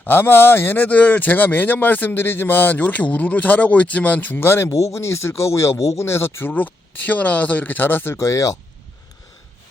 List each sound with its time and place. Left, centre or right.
0.0 s speech: left
4.7 s speech: left
6.5 s speech: left